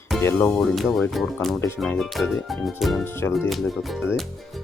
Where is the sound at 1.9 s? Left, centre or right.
Centre.